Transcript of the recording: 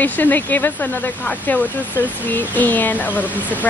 They gave us another cocktail, which was so sweet, and a little piece of bread.